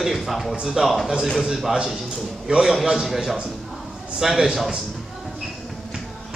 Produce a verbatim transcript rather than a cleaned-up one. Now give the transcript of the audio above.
有点烦，我知道，但是就是把它写清楚。游泳要几个小时？三个小时。